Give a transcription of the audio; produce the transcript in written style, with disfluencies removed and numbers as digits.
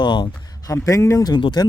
한 100명 정도.